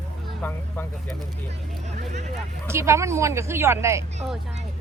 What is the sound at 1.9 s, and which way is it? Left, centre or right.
Vehicle, right.